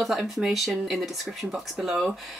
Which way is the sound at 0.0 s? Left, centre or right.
Centre.